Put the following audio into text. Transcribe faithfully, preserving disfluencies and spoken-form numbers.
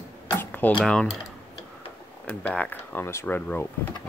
Just pull down and back on this red rope.